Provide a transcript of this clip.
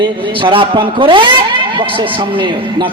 শরাব পান করে বক্সের সামনে।